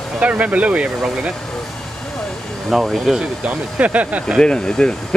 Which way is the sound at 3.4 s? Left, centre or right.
Right.